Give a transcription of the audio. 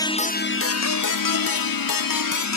(no speech)